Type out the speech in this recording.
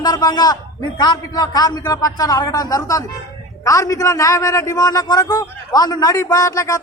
సందర్భంగా మేము కార్మికుల పక్షాన్ని అడగడం జరుగుతుంది. కార్మికుల న్యాయమైన డిమాండ్ల కొరకు వాళ్ళు నడి బయట్లకి.